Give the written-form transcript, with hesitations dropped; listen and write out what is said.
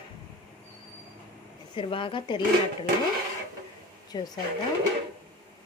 ఎసరు బాగా తెరిగినట్టున్నాయి, చూసేద్దాం.